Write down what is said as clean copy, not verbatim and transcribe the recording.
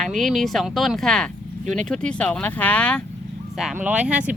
างนี้มี2ต้นค่ะ อยู่ในชุดที่2นะคะ350